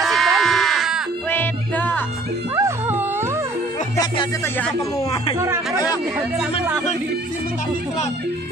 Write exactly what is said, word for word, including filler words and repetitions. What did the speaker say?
Wedok. Oh. Ya ada ta ya. Ora. Simen, simen, simen.